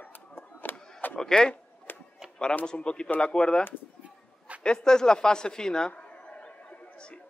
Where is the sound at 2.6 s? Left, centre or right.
Centre.